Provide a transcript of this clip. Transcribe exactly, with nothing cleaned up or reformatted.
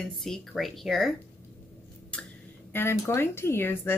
And Seek right here. And I'm going to use this.